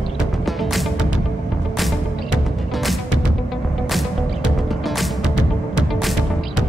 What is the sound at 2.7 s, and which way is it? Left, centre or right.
Music, centre.